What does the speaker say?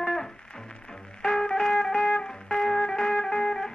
(no speech)